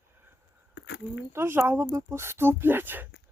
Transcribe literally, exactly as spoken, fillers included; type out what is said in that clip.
Ну, то жалоби поступлять.